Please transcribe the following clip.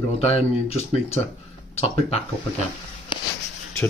Go down, you just need to top it back up again. To